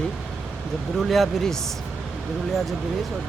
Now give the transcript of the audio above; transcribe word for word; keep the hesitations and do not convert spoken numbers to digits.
যে বিরুলিয়া ব্রিজ, বিরুলিয়া যে ব্রিজ, ওই।